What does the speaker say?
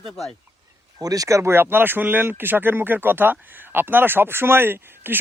পাই। পরিষ্কার বই। আপনারা শুনলেন কৃষকের মুখের কথা। আপনারা সবসময় কৃষক।